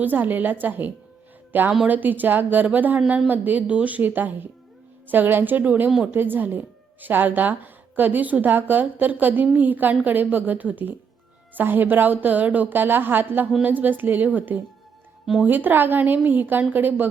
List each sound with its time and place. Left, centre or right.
0.0 s a woman's voice: right